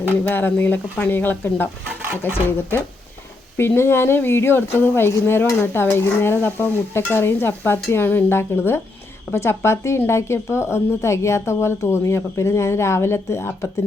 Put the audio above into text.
ഇനി വേറെ എന്തെങ്കിലുമൊക്കെ പണികളൊക്കെ ഉണ്ടാവും, ഒക്കെ ചെയ്തിട്ട്. പിന്നെ ഞാൻ വീഡിയോ എടുത്തത് വൈകുന്നേരമാണ് കേട്ടോ. വൈകുന്നേരം അപ്പോൾ മുട്ടക്കറിയും ചപ്പാത്തിയാണ് ഉണ്ടാക്കുന്നത്. അപ്പോൾ ചപ്പാത്തി ഉണ്ടാക്കിയപ്പോൾ ഒന്ന് തികയാത്ത പോലെ തോന്നി. അപ്പോൾ പിന്നെ ഞാൻ രാവിലത്തെ അപ്പത്തിന്റെ.